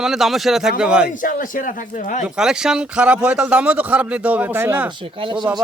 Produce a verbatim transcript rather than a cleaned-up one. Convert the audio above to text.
মানে দামও সেরা থাকবে ভাই। ইনশাআল্লাহ সেরা থাকবে ভাই। তো কালেকশন খারাপ হয় তাহলে দামও তো খারাপ নিতে হবে, তাই না? অবশ্যই, ও বাবা।